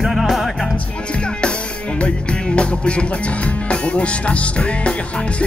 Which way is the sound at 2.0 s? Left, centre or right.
Left.